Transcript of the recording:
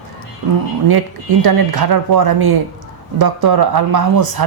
Net internet ঘাটার পর আমি doctor Al Mahmud.